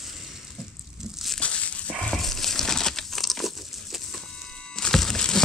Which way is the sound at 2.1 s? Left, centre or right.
Centre.